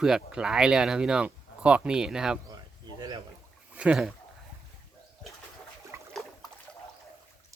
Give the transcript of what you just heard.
ผือกหลายแล้วนะครับพี่น้องคอกนี่นะครับ ขี่ได้แล้วมัน